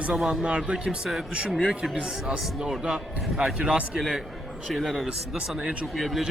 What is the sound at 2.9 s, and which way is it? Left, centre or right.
Speech, centre.